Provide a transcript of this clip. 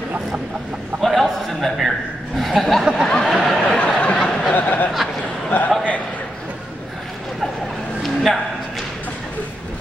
What else is in that beer? Okay. Now,